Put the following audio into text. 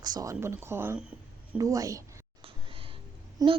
ษรบนค้อนด้วย นอก